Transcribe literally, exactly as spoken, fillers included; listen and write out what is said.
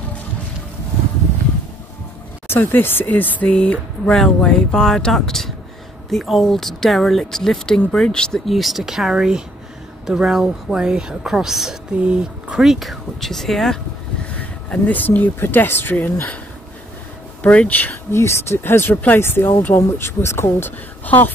So this is the railway viaduct, the old derelict lifting bridge that used to carry the railway across the creek, which is here. And this new pedestrian bridge used to, has replaced the old one, which was called Half